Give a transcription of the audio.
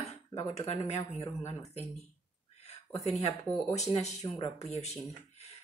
Mba kotoka nu me vanga okuhungira ohunga noseni. Oseni hapo otjiṋa tji tji ungurwa pu ye otjini?